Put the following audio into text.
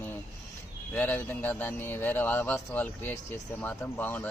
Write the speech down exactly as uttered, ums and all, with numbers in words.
వేరే విధంగా దాన్ని వేరే అవాస్తవాలు క్రియేట్ చేస్తే మాత్రం బాగుండదు.